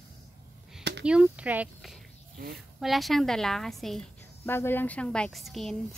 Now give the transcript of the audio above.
Yung Trek, wala siyang dala kasi bago lang siyang bike skin.